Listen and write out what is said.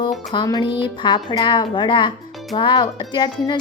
ખમણી, ફાફડા, વડા. વાવ, અત્યારથી જ.